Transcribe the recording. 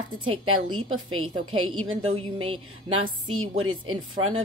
To take that leap of faith, okay? Even though you may not see what is in front of